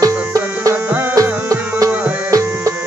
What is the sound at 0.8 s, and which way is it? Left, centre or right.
Music, right.